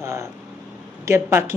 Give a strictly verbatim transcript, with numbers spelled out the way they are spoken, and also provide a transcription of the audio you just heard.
uh, get back.